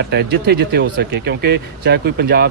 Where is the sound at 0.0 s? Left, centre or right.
Right.